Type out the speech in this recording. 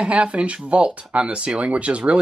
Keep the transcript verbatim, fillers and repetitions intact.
Half inch vault on the ceiling, which is really